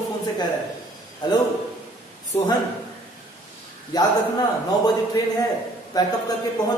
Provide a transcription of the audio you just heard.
Phone से कह रहा है, हेलो सोहन, याद रखना 9 बजे ट्रेन है, पैकअप करके पहुंच।